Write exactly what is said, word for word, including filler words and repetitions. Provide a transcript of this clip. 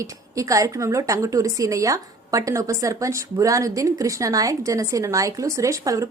ఈ కార్యక్రమంలో టంగుటూరి సీనయ్య, పట్టణ ఉప సర్పంచ్ బురానుద్దీన్, కృష్ణనాయక్, జనసేన నాయకులు సురేష్ పలువురు.